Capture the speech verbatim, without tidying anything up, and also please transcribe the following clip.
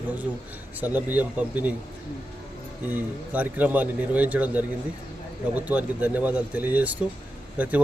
ఈరోజు సన్న బియ్యం పంపిణీ ఈ కార్యక్రమాన్ని నిర్వహించడం జరిగింది. ప్రభుత్వానికి ధన్యవాదాలు తెలియజేస్తూ ప్రతి.